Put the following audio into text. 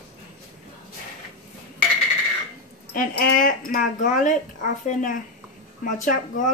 And add my garlic. I finna my chopped garlic.